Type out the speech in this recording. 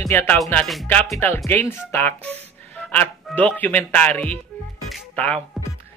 Yung tinatawag natin capital gains tax at documentary stamp.